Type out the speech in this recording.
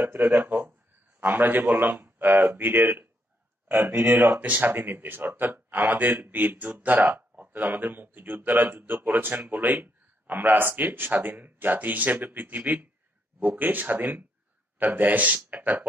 শিক্ষার্থীরা দেখো, আমরা যে বললাম বীরের রক্তে স্বাধীন দেশ, অর্থাৎ আমাদের বীর যোদ্ধারা, অর্থাৎ আমাদের মুক্তিযোদ্ধারা যুদ্ধ করেছেন বলেই আমরা আজকে স্বাধীন জাতি হিসেবে পৃথিবীর বুকে স্বাধীন একটা দেশ, একটা।